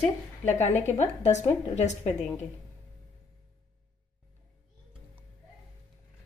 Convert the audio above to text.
लगाने के बाद 10 मिनट रेस्ट पे देंगे।